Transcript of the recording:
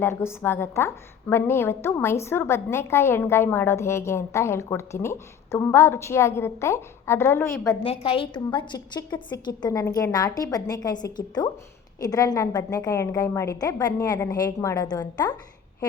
ಎಲ್ಲರಿಗೂ ಸ್ವಾಗತ. ಬನ್ನಿ, ಇವತ್ತು ಮೈಸೂರು ಬದನೆಕಾಯಿ ಎಣ್ಗಾಯಿ ಮಾಡೋದು ಹೇಗೆ ಅಂತ ಹೇಳ್ಕೊಡ್ತೀನಿ. ತುಂಬ ರುಚಿಯಾಗಿರುತ್ತೆ. ಅದರಲ್ಲೂ ಈ ಬದನೆಕಾಯಿ ತುಂಬ ಚಿಕ್ಕ ಚಿಕ್ಕದು ಸಿಕ್ಕಿತ್ತು ನನಗೆ, ನಾಟಿ ಬದನೆಕಾಯಿ ಸಿಕ್ಕಿತ್ತು. ಇದರಲ್ಲಿ ನಾನು ಬದನೆಕಾಯಿ ಎಣ್ಗಾಯಿ ಮಾಡಿದ್ದೆ. ಬನ್ನಿ, ಅದನ್ನು ಹೇಗೆ ಮಾಡೋದು ಅಂತ.